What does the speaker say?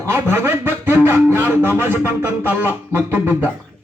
ಆ ಭಗವದ್ಭಕ್ತಿಯಿಂದ ಯಾರು ದಾಮಾಜಿ ಪಂತ್ ಅಂತ ಅಲ್ಲ, ಮತ್ತೊಬ್ಬಿದ್ದ.